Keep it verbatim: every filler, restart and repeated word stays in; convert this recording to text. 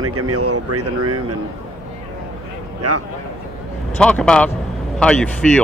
Give me a little breathing room, and yeah. Talk about how you feel.